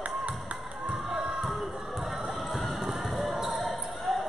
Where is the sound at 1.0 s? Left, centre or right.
Centre.